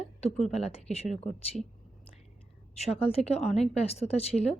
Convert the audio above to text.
দুপুরবেলা থেকে শুরু করছি। সকাল থেকে অনেক ব্যস্ততা ছিল।